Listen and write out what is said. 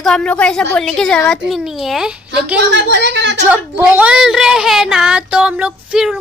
तो हम लोग को ऐसा बोलने की जरूरत नहीं है, लेकिन जो बोल रहे हैं ना तो हम लोग फिर।